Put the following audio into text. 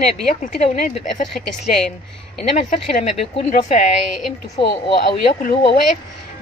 بياكل كده ونايم بيبقى فرخ كسلان، إنما الفرخ لما بيكون رافع قيمته فوق أو ياكل وهو واقف.